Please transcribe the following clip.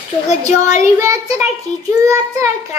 চোখে জলই বেরোচ্ছে না, কিছুই হচ্ছে না।